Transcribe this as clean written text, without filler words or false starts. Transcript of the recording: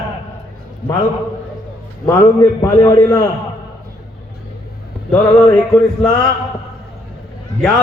माळुंगे बालेवाडीला 2019ला या.